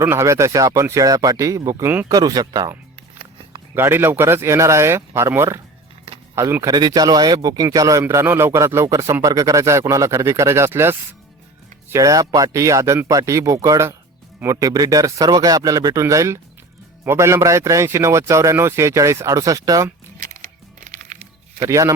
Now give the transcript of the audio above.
हव्या तशा आपण शेळ्या पाटी बुकिंग करू शकता. गाडी लवकरच येणार आहे फार्मवर. अजून खरेदी चालू आहे, बुकिंग चालू आहे. मित्रांनो, लवकरात लवकर संपर्क करायचा आहे कुणाला खरेदी करायची असल्यास. शेळ्या, पाटी, आदन पाटी, बोकड, मोठे ब्रीडर सर्व काही आपल्याला भेटून जाईल. मोबाईल नंबर आहे 8390944668. तर या.